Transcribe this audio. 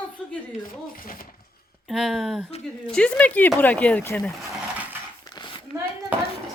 Su giriyor olsun. Ha. Su giriyor. Çizme giy bura gelirken. Nail'le.